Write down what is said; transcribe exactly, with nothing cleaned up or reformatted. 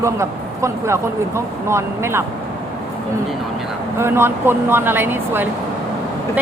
รวมกับคนเผื่อคนอื่นเขานอนไม่หลับ ผมนี่นอนไม่หลับ เออนอนกลนนอนอะไรนี่สวยเลย